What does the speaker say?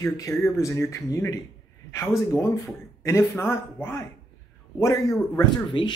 Your caregivers in your community. How is it going for you? And if not, why? What are your reservations?